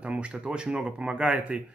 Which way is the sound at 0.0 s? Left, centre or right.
Right.